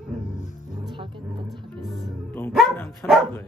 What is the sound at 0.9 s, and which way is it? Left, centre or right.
Roaring cats, centre.